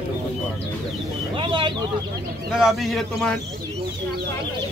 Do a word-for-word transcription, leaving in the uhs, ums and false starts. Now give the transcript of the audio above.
Now I be here too, man.